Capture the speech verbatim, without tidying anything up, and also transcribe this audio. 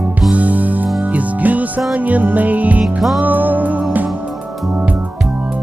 Is goose on your make.